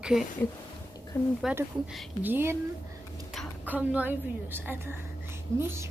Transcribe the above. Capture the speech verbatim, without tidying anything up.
Okay, ihr könnt weiter gucken. Jeden Tag kommen neue Videos. Alter, nicht.